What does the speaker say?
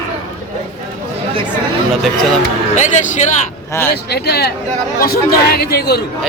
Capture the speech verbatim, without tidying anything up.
আমরা দেখছিলাম। এই যে সেরা। হ্যাঁ। এটা পছন্দ হয়ে গেছে এই গরু।